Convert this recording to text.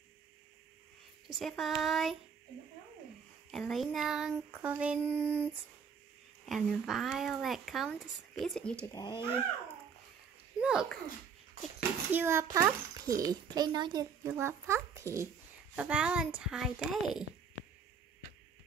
Joseph ơi, Elena, Clovins, and Violet come to visit you today. Look, they give you a puppy. They know that you love puppy for Valentine's Day.